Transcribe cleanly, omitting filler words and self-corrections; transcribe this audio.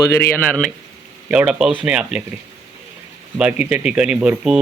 वगैरे येणार नाही, एवढा पाऊस नाही आपल्याकडे. बाकीच्या ठिकाणी भरपूर.